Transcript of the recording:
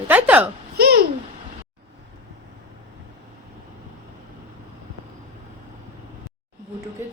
তাই তো? হুম। বুটুকে।